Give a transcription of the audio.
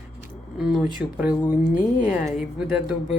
Ночью при луне і буде.